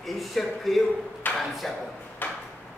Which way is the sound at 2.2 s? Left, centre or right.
Left.